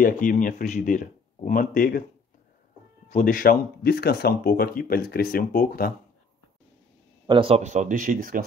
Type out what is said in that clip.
Aqui minha frigideira com manteiga. Vou deixar descansar um pouco aqui para ele crescer um pouco, tá? Olha só, pessoal, deixei descansar.